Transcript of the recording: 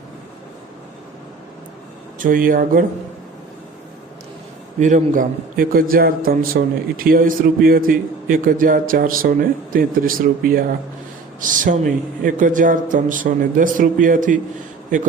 જોઈએ આગળ. વિરમગામ 1328 રૂપિયાથી 1433 રૂપિયા. સમી 1310 રૂપિયાથી એક.